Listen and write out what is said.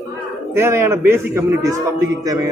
தேவையான பேசிக் கம்யூனிட்டிஸ், பப்ளிக்கு தேவையான.